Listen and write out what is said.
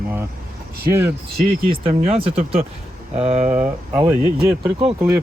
Ще якісь там нюанси. Тобто, але є прикол, коли я